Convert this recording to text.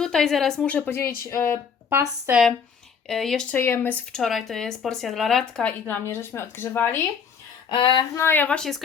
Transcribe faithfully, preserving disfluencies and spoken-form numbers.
Tutaj zaraz muszę podzielić e, pastę. E, jeszcze jemy z wczoraj, to jest porcja dla Radka i dla mnie, żeśmy odgrzewali. E, no ja właśnie.